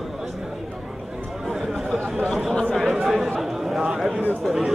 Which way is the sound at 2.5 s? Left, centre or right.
Left.